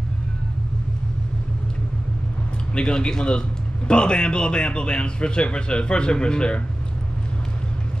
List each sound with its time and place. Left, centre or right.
2.7 s a man's voice: left